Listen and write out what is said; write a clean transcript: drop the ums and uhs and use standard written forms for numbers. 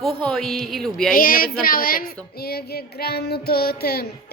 Ucho i lubię. I nawet znam trochę tekstu. Jak ja grałem, no to ten.